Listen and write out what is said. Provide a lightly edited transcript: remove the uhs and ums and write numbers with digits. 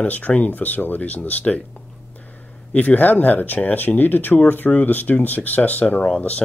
Training facilities in the state. If you haven't had a chance, you need to tour through the Student Success Center on the